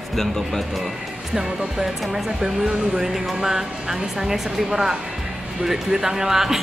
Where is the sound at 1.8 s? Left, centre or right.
Centre.